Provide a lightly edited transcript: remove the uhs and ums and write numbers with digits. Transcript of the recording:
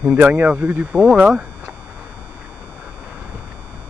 Une dernière vue du pont là.